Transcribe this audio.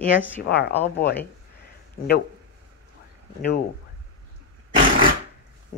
Yes, you are. All boy. No. No.